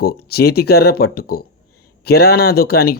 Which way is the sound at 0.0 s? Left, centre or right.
Left.